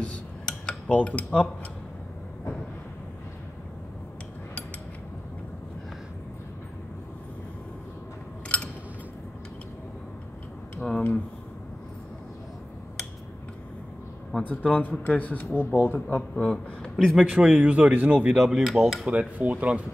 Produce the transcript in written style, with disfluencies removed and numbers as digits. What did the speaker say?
Bolted up. Once the transfer case is all bolted up, please make sure you use the original VW bolts for that Ford transfer.